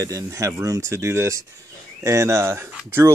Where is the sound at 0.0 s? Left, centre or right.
Right.